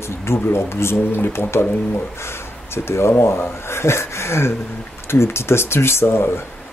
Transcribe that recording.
Ils doublent leurs blousons, les pantalons. C'était vraiment tous les petites astuces, hein.